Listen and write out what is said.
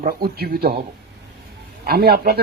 আমরা উজ্জীবিত হব। আমি আপনাদের।